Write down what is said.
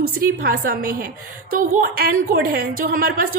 दूसरी भाषा में है, तो वो एनकोड है। जो हमारे पास जो।